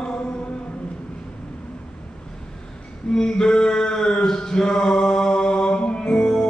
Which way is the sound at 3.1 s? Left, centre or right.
Centre.